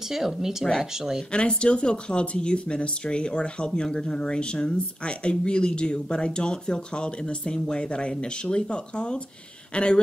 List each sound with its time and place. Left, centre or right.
0.1 s speech: centre
1.6 s speech: left